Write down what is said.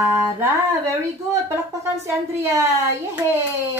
Very good. Palakpakan si Andrea. Yay!